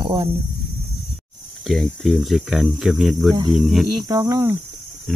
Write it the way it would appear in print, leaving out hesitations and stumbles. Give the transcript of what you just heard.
อ่อนอยู่ แกงตื่มใส่กันกับเห็ดบดดิน เห็ด อีกดอกหนึ่ง